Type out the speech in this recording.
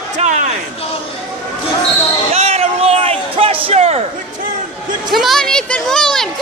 Time. Got him, Lloyd. Pressure. Come on, Ethan, roll him.